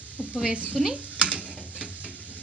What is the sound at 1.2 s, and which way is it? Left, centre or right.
Stir, right.